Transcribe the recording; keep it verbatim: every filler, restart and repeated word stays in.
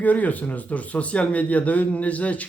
Görüyorsunuzdur. Sosyal medyada önünüze.